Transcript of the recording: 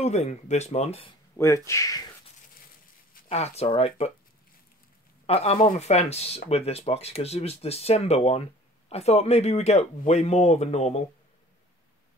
Clothing this month, which that's alright, but I'm on the fence with this box because it was December one. I thought maybe we get way more than normal.